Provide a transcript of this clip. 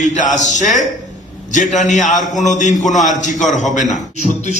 বিলটা আসছে, যেটা নিয়ে আর কোনোদিন কোনো আরজিকর হবে না। সত্যি।